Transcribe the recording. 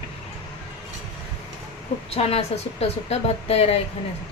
खूप छान असा सुट्टा सुट्टा भात तयार आहे खाण्यासाठी.